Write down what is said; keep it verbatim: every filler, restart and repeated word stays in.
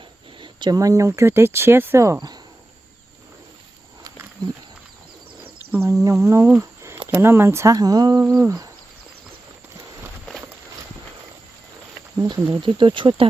Chỉ mà nhung chưa tới chết rồi mà nhung nó cho nó mình xa hẳn nó phải đi tôi chút ta.